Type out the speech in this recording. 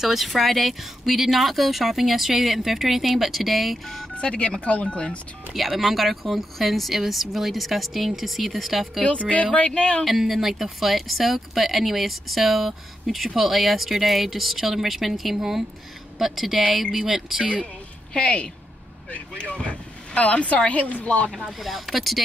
So it's Friday. We did not go shopping yesterday. We didn't thrift or anything, but today I had to get my colon cleansed. Yeah, my mom got her colon cleansed. It was really disgusting to see the stuff go through. Feels good right now. And then like the foot soak. But anyways, so we went to Chipotle yesterday, just chilled in Richmond, came home. But today we went to... Hey. Hey, where y'all at? Oh, I'm sorry. Haley's vlogging. I'll get out. But today